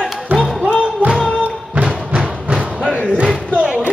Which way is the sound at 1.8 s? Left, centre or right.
Centre.